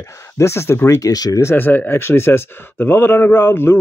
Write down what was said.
This is the Greek issue. This actually says, the Velvet Underground, Lou